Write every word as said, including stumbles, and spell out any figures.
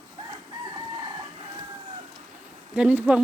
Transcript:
Ganito po ang